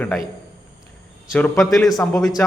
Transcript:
ഉണ്ടായി. ചെറുപ്പത്തിൽ സംഭവിച്ച